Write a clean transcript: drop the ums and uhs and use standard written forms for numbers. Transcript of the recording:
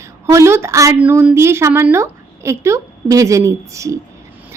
হলুদ আর নুন দিয়ে সামান্য একটু ভেজে নিচ্ছি।